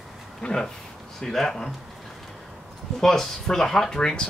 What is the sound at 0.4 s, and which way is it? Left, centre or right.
Speech, centre.